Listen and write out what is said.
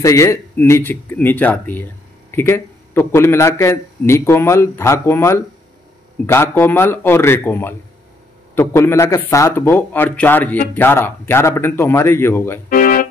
से ये नीचे नीचे आती है, ठीक है। तो कुल मिलाकर नी कोमल, धा कोमल, गा कोमल और रे कोमल, तो कुल मिलाकर 7 वो और 4 ये 11 बटन तो हमारे ये हो गए।